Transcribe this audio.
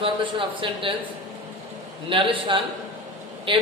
Formation of sentence, narration.